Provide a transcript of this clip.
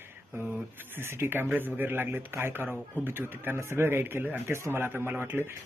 CCTV cameras वगैरे लागलेत, काय करावं, खूप भीती होती. त्यांना सगळं गाईड केलं आणि तेच तुम्हाला आता मला वाटलं.